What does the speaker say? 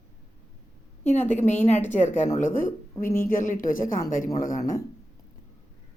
ഇതിനകത്തേക്ക് മെയിനായിട്ട് ചേർക്കാനുള്ളത് വിനീഗറിലിട്ട് വെച്ച കാന്താരി മുളകാണ്.